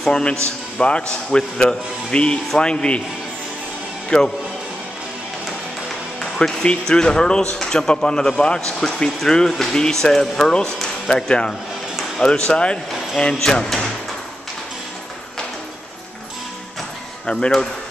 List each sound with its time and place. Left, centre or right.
0.0 s speech: centre
4.1 s speech: centre
6.4 s speech: centre